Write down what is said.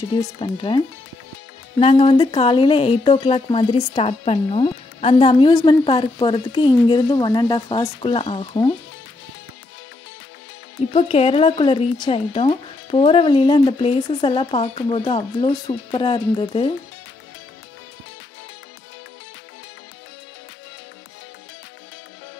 Introduce பண்ணுறேன். நாங்கள் வந்து காலையில் 8 o'clock மாதிரி ஸ்டார்ட் பண்ணோம். அந்த அம்யூஸ்மெண்ட் பார்க் போகிறதுக்கு இங்கேருந்து 1.5 ஹவர்ஸ்க்குள்ளே ஆகும். இப்போ கேரளாக்குள்ளே ரீச் ஆகிட்டோம். போகிற வழியில் அந்த பிளேசஸ் எல்லாம் பார்க்கும்போது அவ்வளோ சூப்பராக இருந்தது.